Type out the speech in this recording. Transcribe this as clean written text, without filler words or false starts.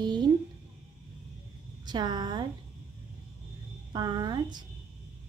3, 4, 5।